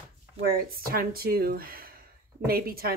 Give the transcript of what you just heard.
where it's time to, maybe time.